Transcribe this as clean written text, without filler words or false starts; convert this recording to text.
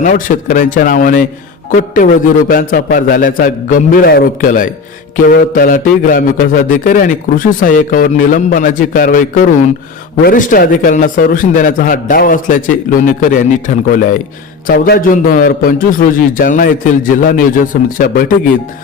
बनावट शेतकऱ्यांच्या नावाने कोट्यवधी रुपयांचा अपार झाल्याचा गंभीर आरोप केला आहे. केवळ तलाठी, ग्रामविकास अधिकारी आणि कृषी सहाय्यकावर निलंबनाची कारवाई करून वरिष्ठ अधिकाऱ्यांना संरक्षण देण्याचा हा डाव असल्याचे लोणीकर यांनी ठणकावले आहे. 14 जून 2025 रोजी जालना येथील जिल्हा नियोजन समितीच्या बैठकीत.